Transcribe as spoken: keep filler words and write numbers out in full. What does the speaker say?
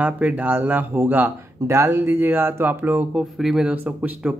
पे डालना होगा। डाल दीजिएगा तो आप लोगों को फ्री में दोस्तों कुछ टोकन।